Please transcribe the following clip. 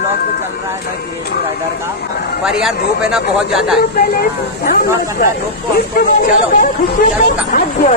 Blog भी चल रहा है the creative rider का। पर यार धूप है ना बहुत ज्यादा है। चलो चलो।